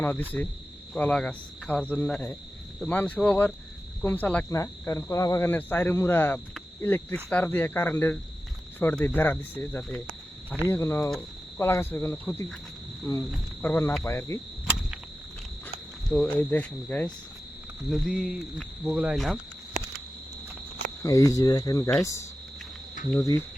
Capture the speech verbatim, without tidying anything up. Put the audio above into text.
দিছে কলা গাছ খাওয়ার জন্য। তো মানুষও আবার কম চালাক না, কারণ কলা বাগানের চাইরে মুড়া ইলেকট্রিক তার দিয়ে কারেন্টের শর্ট দিয়ে বেড়া দিছে, যাতে হারিয়ে কোনো কলা গাছের কোনো ক্ষতি উম, করবার না পায় আর কি। তো এই দেখেন গাইস, নদী বগলে আইলাম। এই যে দেখেন গাইস, নদী।